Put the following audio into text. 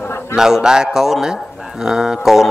នៅដែរកូនណាកូន។